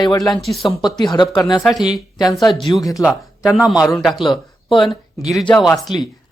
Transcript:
आईवडिलांची संपत्ती हडप करण्यासाठी त्यांचा जीव घेतला, त्यांना मारून टाकलं, पण गिरिजा वाचली.